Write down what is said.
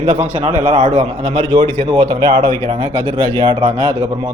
எந்த ஃபங்க்ஷனாலும் எல்லாரும் ஆடுவாங்க. அந்த மாதிரி ஜோடி சேர்ந்து ஒருத்தவங்களே ஆட வைக்கிறாங்க. கதிர்ராஜி ஆடுறாங்க. அதுக்கப்புறமா.